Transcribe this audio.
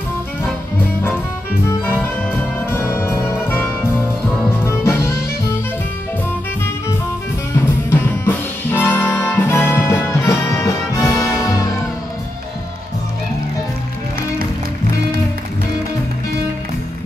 (no speech)